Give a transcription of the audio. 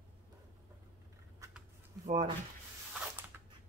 Voilà.